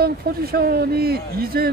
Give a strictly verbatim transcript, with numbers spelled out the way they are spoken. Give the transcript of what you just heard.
포지션이 이제.